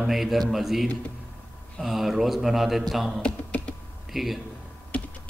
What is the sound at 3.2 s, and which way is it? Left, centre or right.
Computer keyboard, centre.